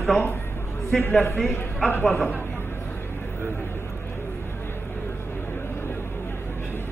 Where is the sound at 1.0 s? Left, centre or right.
Left.